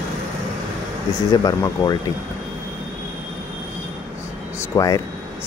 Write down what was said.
This is a Burma quality square.